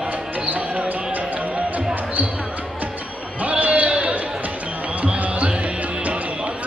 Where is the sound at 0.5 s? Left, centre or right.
Right.